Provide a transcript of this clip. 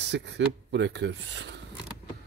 Sıkıp bırakıyoruz.